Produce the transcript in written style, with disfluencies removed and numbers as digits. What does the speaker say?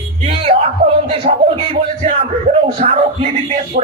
এই অর্থমন্ত্রী সকলকেই বলেছিলাম এবং স্মারকলিপি পেশ করে।